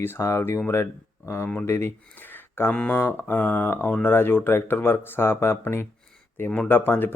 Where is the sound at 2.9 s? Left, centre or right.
Left.